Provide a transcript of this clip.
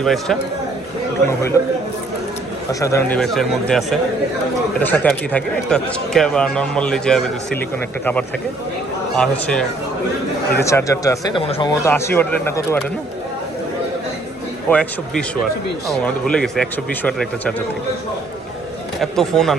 ডিভাইসটা উঠানো হইল। অসাধারণ ডিভাইসের মধ্যে আছে। এটার সাথে আর কি থাকে, একটা নর্মালি যে সিলিকন একটা কাভার থাকে, আর হচ্ছে এই যে চার্জারটা আছে, এটা মনে হয় সম্ভবত 80 ওয়াটের না কত ওয়াটের না, ও 120 ওয়াট। ও আমি তো ভুলে গেছি, 120 ওয়াটের একটা চার্জার থাকে। এত ফোন।